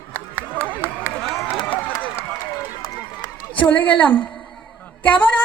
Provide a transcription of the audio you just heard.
চলে গেলাম। কেমন?